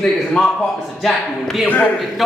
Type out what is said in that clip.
Niggas in my apartments to jack you and then walk your